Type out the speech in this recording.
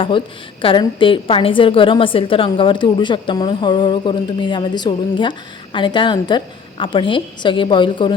आहोत, कारण ते पाणी जर गरम असेल तर अंगावरती उडू शकतं, म्हणून हळूहळू करून तुम्ही यामध्ये सोडून घ्या. आणि त्यानंतर आपण हे सगळे बॉईल करून.